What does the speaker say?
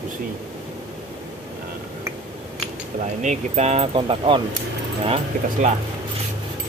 Busi. Nah, setelah ini kita kontak on ya, kita selah.